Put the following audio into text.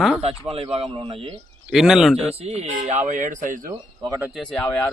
Touch పనుల విభాగంలో ఉన్నాయి. ఎన్ని నెలలు ఉంటాయి? వచ్చేసి 57 సైజు, ఒకటి వచ్చేసి 56.